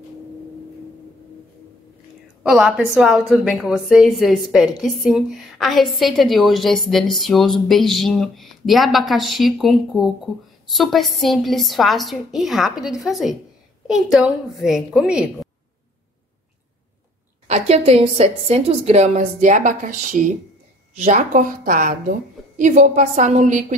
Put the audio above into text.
Olá pessoal, tudo bem com vocês? Eu espero que sim. A receita de hoje é esse delicioso beijinho de abacaxi com coco, super simples, fácil e rápido de fazer. Então, vem comigo! Aqui eu tenho 700 gramas de abacaxi já cortado e vou passar no liquidificador.